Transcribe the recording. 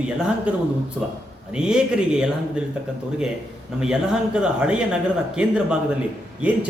ಯಲಹಂಕದ ಒಂದು ಉತ್ಸವ. ಅನೇಕರಿಗೆ ಯಲಹಂಕದಲ್ಲಿರ್ತಕ್ಕಂಥವ್ರಿಗೆ ನಮ್ಮ ಯಲಹಂಕದ ಹಳೆಯ ನಗರದ ಕೇಂದ್ರ ಭಾಗದಲ್ಲಿ ಏನು.